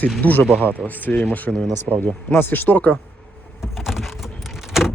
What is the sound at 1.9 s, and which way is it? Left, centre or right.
Speech, centre.